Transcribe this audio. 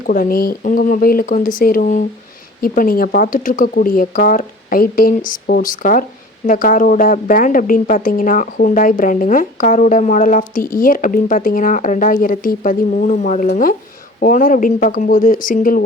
உடனே உங்கள் மொபைலுக்கு வந்து சேரும். இப்போ நீங்கள் பார்த்துட்ருக்கக்கூடிய car i10 sports car. இந்த காரோட பிராண்ட் அப்படின்னு பார்த்தீங்கன்னா ஹூண்டாய் பிராண்டுங்க. காரோட model of the year அப்படின்னு பார்த்தீங்கன்னா 2013 மாடலுங்க. ஓனர் அப்படின்னு பார்க்கும்போது சிங்கிள்.